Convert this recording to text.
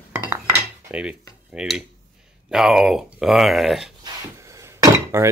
Maybe, maybe. No. All right. All right.